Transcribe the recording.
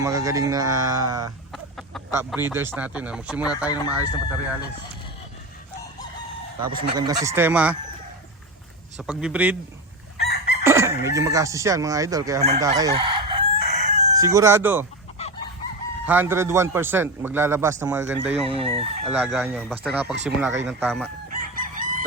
Magagaling na top breeders natin. Magsimula tayo ng maayos na materyales. Tapos magandang sistema sa pagbi-breed. Medyo magastos yan, mga idol, kaya humanda kayo. Sigurado 101% maglalabas ng magaganda yung alaga nyo. Basta nakapagsimula kayo ng tama.